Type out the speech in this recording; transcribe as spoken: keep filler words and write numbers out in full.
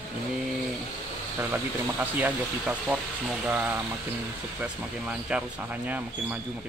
Ini sekali lagi terima kasih ya Jovita Sport, semoga makin sukses, makin lancar usahanya, makin maju, makin